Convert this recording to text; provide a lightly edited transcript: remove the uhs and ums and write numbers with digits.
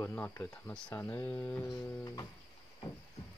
Noj raws tham mab xaj nawb.